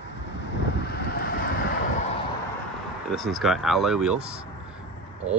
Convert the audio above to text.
And this one's got alloy wheels, all